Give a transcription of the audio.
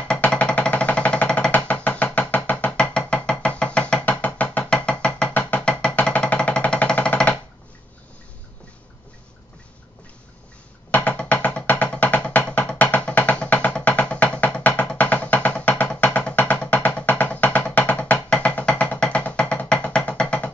(no speech)